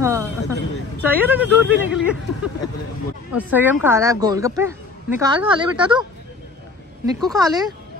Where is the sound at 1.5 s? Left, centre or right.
Left.